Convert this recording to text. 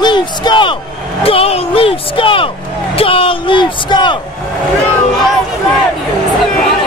Leafs go! Go Leafs go! Go Leafs go!